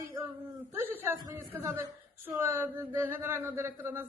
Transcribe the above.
В той же час мені сказали, що генерального директора.